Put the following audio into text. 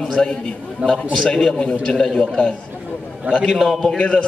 Zaidi na kukusaidia kwenye utendaji wa kazi. Lakini nawapongeza.